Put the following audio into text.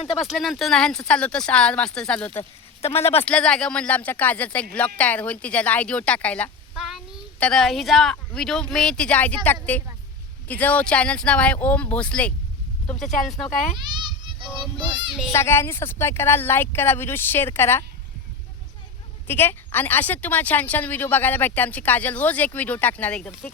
नंतर बसल्यानंतर ना ह्यांचं चालू होतं, शाळा मास्तर चालू होतं. तर मला बसल्या जागा म्हणलं आमच्या काजलचा एक ब्लॉग तयार होईल तिच्या आयडिओ टाकायला. तर हिचा व्हिडिओ मी तिच्या आयडीत टाकते. तिचं चॅनलचं नाव आहे ओम भोसले. तुमच्या चॅनलचं नाव काय आहे? ओम भोसले. सगळ्यांनी सबस्क्राईब करा, लाईक करा, व्हिडिओ शेअर करा, ठीक आहे. आणि असेच तुम्हाला छान छान व्हिडिओ बघायला भेटते. आमची काजल रोज एक व्हिडिओ टाकणार एकदम, ठीक.